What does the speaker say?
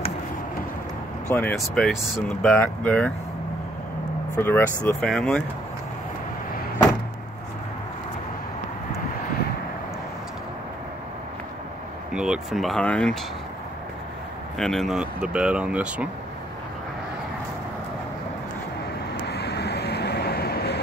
Plenty of space in the back there for the rest of the family. And the look from behind and in the bed on this one.